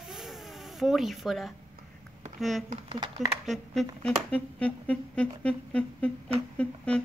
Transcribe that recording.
40 footer.